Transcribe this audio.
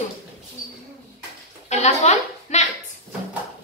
And last one, mat.